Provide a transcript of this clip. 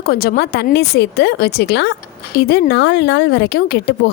கொஞ்சமாக தண்ணி சேர்த்து வச்சுக்கலாம். இது 4 நாள் வரைக்கும் கெட்டு போக.